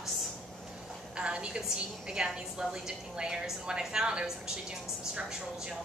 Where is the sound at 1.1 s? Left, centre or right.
Right.